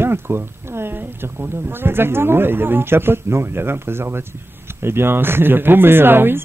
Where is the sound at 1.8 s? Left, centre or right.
Right.